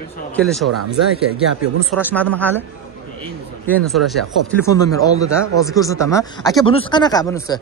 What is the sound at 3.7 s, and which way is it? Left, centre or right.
A man's voice, centre.